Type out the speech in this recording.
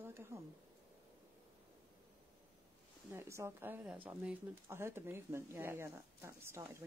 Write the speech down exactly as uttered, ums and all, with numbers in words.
Like a hum. No, it was like over there, it was like movement. I heard the movement. Yeah, Yeah. yeah, that, that started when.